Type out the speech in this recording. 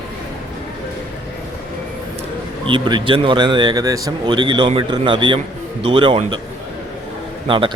ഈ ബ്രിഡ്ജ് എന്ന് പറയുന്നത് ഏകദേശം 1 കിലോമീറ്ററിനധികം ദൂരമുണ്ട് നടക്കാൻ.